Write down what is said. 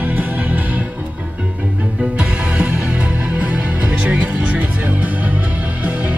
Make sure you get the tree too.